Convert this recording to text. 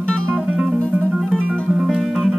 (no speech)